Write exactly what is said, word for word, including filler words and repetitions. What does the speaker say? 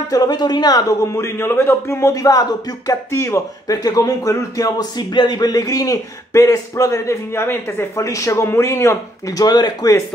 Lo vedo rinato con Mourinho, lo vedo più motivato, più cattivo, perché comunque l'ultima possibilità di Pellegrini per esplodere definitivamente, se fallisce con Mourinho, il giocatore è questo.